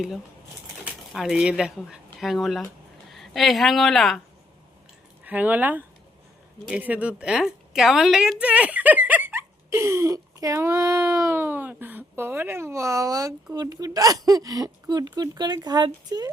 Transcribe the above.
আর এ দেখো হ্যাংলা, এই হ্যাংলা হ্যাংলা এসে দুধ, হ্যাঁ কেমন লেগেছে? কেমন? ওরে বাবা, কুটকুটা কুটকুট করে খাচ্ছে।